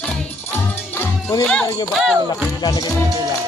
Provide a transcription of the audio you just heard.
Kunin mo na rin yung box na malaki, ilalagay mo na sa ilalim.